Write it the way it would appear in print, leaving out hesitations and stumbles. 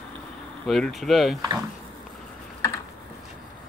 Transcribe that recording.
Later today.